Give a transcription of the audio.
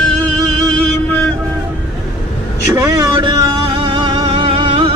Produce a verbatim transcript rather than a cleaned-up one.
छोड़।